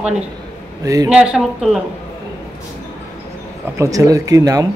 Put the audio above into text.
কোম্পানির নেশামুক্ত নামে। আপনার ছেলের কি নাম?